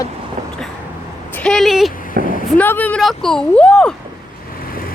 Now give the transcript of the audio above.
Czyli w nowym roku. Woo!